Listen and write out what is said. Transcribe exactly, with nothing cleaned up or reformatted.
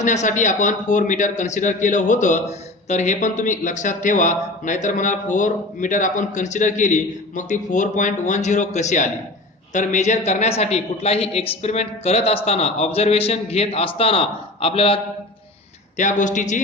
मोजण्यासाठी आपण four metre consider केलं होतं. तर हे पण तुम्ही लक्षात ठेवा, नाहीतर म्हणाल फोर मीटर आपण कन्सिडर केली, मग ती four point one zero कशी आली? तर मेजर करण्यासाठी कुठलाही एक्सपेरिमेंट करत असताना, ऑब्झर्वेशन घेत असताना आपल्याला त्या गोष्टीची.